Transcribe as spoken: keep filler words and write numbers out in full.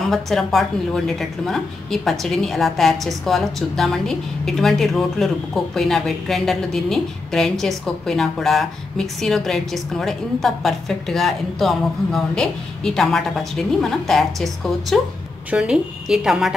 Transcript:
సంవత్సరం పాటు నిల్వ ఉండేటట్లు మనం ఈ పచ్చడిని ఎలా తయారు చేసుకోవాలో చూద్దామండి. ఎటువంటి రోట్లో రుబ్బుకోకపోయినా, వెట్ గ్రైండర్లో దీన్ని గ్రైండ్ చేసుకోకపోయినా కూడా, మిక్సీలో గ్రైండ్ చేసుకుని కూడా ఇంత పర్ఫెక్ట్గా ఎంతో అమోఘంగా ఉండే ఈ టమాటా పచ్చడిని మనం తయారు చేసుకోవచ్చు. చూడండి, ఈ టమాటా.